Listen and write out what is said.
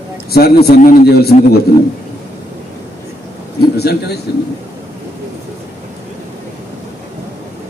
సార్ను సన్మానం చేయవలసిందిగా కోరుతున్నాను.